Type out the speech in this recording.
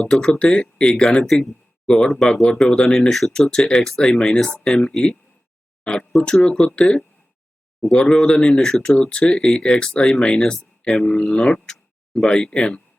মধ্যক হতে এই গাণিতিক গড় বা গড় ব্যবধান নির্ণয় সূত্র হচ্ছে xi minus me, আর প্রচুরক হতে গড় ব্যবধান নির্ণয় সূত্র হচ্ছে এই xi minus m naught by n।